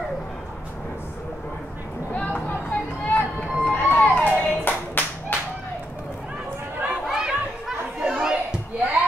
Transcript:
Yeah.